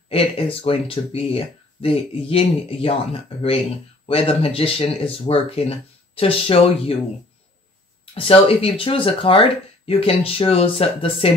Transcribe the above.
It is going to be the yin yang ring where the magician is working to show you. So if you choose a card, you can choose the